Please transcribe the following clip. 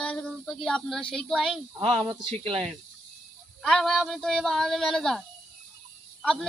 তো কি আপনারা সেই ক্লায়েন্ট? হ্যাঁ, আমরা তো সেই ক্লায়েন্ট। আরে ভাই, আপনি তো এই বাগানের ম্যানেজার, আপনি।